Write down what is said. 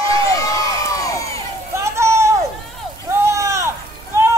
Satu, dua, go!